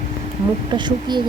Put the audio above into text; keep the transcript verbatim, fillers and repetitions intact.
মুখটা শুকিয়ে।